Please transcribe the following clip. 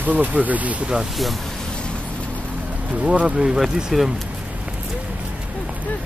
Было бы выгоднее туда всем. И городу, и водителям.